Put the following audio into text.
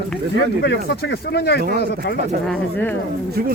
뒤에 누가 역사책에 쓰느냐에 따라서 달라져요. 맞아.